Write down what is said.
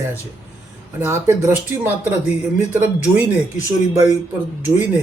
છે. અને આપે દ્રષ્ટિ માત્રથી એમની તરફ જોઈને, કિશોરીબાઈ પર જોઈને.